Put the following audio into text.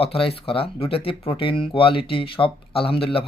Authorize করা। দুটাতে protein quality সব আলহামদুলিল্লাহ।